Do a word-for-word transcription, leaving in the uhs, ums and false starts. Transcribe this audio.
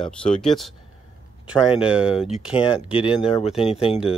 Up. So it gets trying to, you can't get in there with anything to.